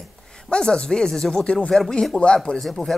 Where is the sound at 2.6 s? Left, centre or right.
Centre.